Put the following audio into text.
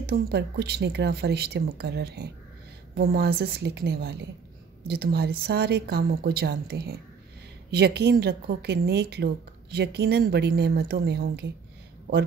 तुम पर कुछ निगरां फ़रिश्ते मुकर्रर हैं, वो मुअज़्ज़ज़ लिखने वाले जो तुम्हारे सारे कामों को जानते हैं। यकीन रखो कि नेक लोग यकीनन बड़ी नेमतों में होंगे और।